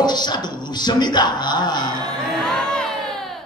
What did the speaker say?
목사도 없습니다.